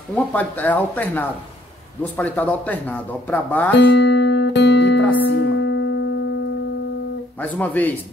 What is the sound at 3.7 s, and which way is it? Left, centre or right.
Music, left.